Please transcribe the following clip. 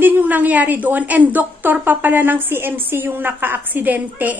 Din yung nangyari doon. And doktor pa pala ng CMC yung naka-aksidente.